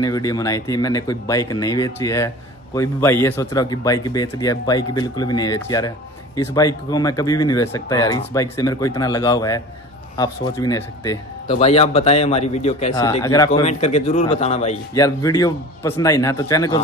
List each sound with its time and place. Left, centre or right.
0.0 s speech: centre
11.4 s a man's voice: left
12.9 s speech: centre
13.5 s a man's voice: left
15.0 s speech: centre